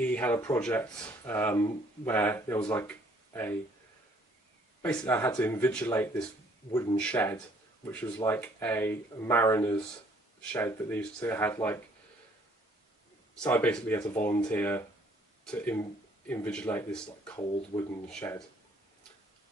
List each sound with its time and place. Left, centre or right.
0.0 s speech: centre
4.8 s speech: centre
13.4 s speech: centre
17.4 s speech: centre
18.0 s speech: centre